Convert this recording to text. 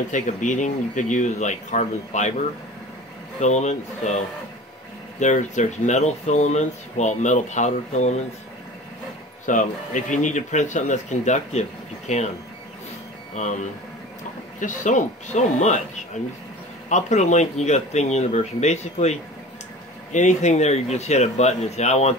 Take a beating, you could use like carbon fiber filaments. So there's metal filaments, well, metal powder filaments. So if you need to print something that's conductive, you can. Just so much. I'll put a link and you go to Thingiverse, and basically anything there, you just hit a button and say, I want